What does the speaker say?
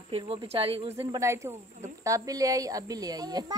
फिर वो बेचारी उस दिन बनाई थी, तब भी ले आई, अब भी ले आई है।